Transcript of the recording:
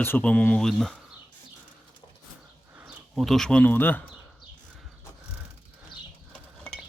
Кольцо, по-моему, видно. Ото ж воно, да?